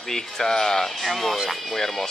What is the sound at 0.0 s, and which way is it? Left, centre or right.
Speech, centre.